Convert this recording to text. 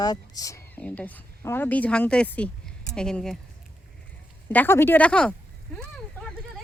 গাছ, এটা আমরা বীজ ভাঙতে এসেছি এখানকে। দেখো ভিডিও দেখো।